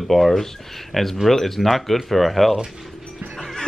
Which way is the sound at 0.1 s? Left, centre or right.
Centre.